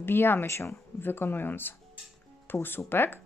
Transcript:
Wbijamy się wykonując półsłupek.